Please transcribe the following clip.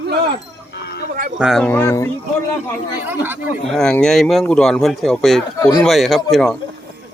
ห้างใหญ่เมืองอุดรเพิ่นสิเอาไปขุนไว้ครับพี่น้อง